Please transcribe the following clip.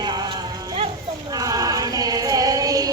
ஆண்டவரை.